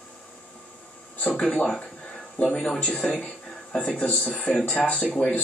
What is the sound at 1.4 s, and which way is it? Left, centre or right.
Speech, centre.